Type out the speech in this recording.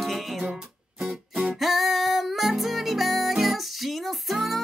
けど、ああ、祭り林のその。